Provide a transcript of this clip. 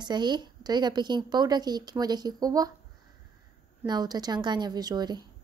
Sasa hii utaweka baking powder kijiko kimoja kikubwa na utachanganya vizuri.